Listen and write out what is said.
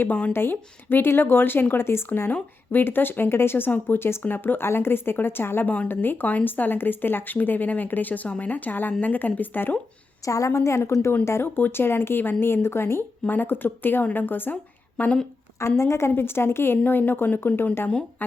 బాగుంటాయి. వీటిల్లో gold shine కూడా తీసుకున్నాను. వీటితో వెంకటేశ్వర స్వామికి పూజ చేసుకున్నప్పుడు అలంకరిస్తే కూడా చాలా బాగుంటుంది. కాయిన్స్తో అలంకరిస్తే లక్ష్మీదేవి అయినా వెంకటేశ్వర స్వామి అయినా చాలా అందంగా కనిపిస్తారు. చాలామంది అనుకుంటూ ఉంటారు పూజ చేయడానికి ఇవన్నీ ఎందుకు అని. మనకు తృప్తిగా ఉండడం కోసం మనం అందంగా కనిపించడానికి ఎన్నో ఎన్నో కొనుక్కుంటూ ఉంటాము.